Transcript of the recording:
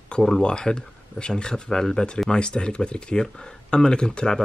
core الواحد عشان يخفف على ال battery، ما يستهلك battery كثير. اما لو كنت تلعب.